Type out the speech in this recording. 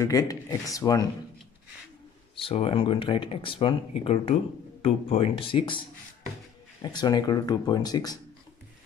To get x1. So I'm going to write x1 equal to 2.6, x1 equal to 2.6.